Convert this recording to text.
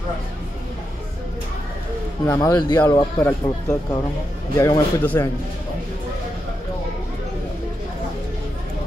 La madre del diablo va a esperar por ustedes, cabrón. Ya yo me fui 12 años.